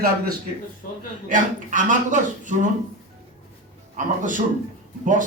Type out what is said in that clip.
যাবে দেশকে। এখন আমার কথা শুনুন, আমার কথা শুনুন।